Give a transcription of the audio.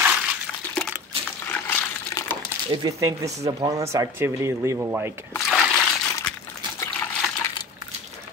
If you think this is a pointless activity, leave a like.